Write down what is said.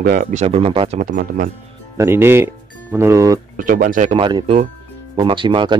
Semoga bisa bermanfaat sama teman-teman. Dan ini menurut percobaan saya kemarin itu memaksimalkan.